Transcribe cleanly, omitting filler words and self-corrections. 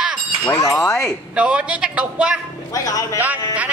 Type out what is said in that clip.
Quay rồi. Đồ chứ chắc đục quá. Quay rồi mẹ. Rồi.